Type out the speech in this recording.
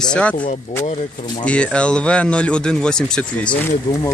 Декова, Борик, Роман. І ЛВ 0188. Ви не думали.